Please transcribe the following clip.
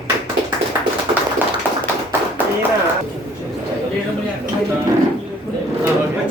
ఈయన.